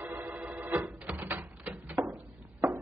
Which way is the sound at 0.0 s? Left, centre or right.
Right.